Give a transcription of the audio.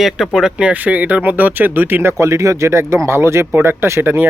একটা প্রোডাক্ট নিয়ে আসছে, এটার মধ্যে হচ্ছে দুই তিনটা কোয়ালিটি হয়, যেটা একদম ভালো যে প্রোডাক্টটা সেটা নিয়ে।